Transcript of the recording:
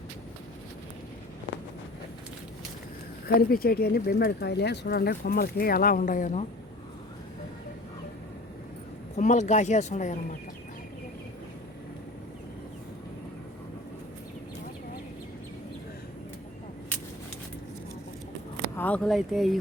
కనిపించేటివన్నీ బెమ్మెడికాయలే. చూడండి కొమ్మలకి ఎలా ఉన్నాయోనో, కొమ్మలు కాసేసి ఉన్నాయి అన్నమాట. ఆకులైతే.